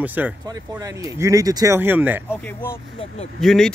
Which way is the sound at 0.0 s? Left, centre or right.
Centre.